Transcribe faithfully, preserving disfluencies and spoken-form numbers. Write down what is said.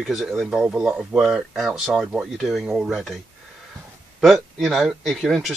Because it'll involve a lot of work outside what you're doing already. But, you know, if you're interested